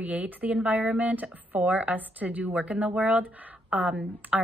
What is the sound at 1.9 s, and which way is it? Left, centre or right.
Speech, right.